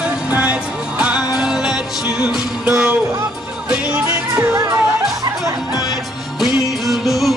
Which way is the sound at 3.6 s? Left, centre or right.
Centre.